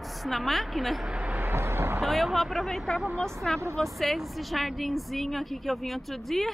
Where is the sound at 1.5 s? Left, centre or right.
Right.